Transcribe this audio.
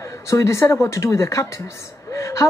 So he decided what to do with the captives. How